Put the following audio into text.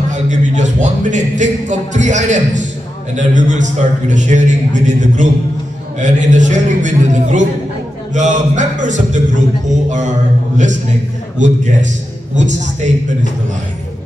I'll give you just 1 minute. Think of three items, and then we will start with the sharing within the group. And in the sharing within the group, the members of the group who are listening would guess which statement is the lie.